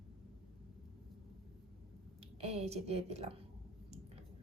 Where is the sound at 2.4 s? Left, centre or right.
Centre.